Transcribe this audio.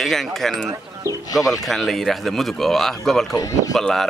Deegaankan gobolkan la yidhaahdo Mudug oo ah gobolka ugu ballaaran.